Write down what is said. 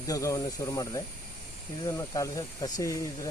ಉದ್ಯೋಗವನ್ನು ಶುರು ಮಾಡಿದೆ. ಇದನ್ನು ಕಸಿ.